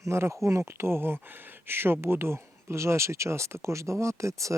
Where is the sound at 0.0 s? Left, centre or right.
Right.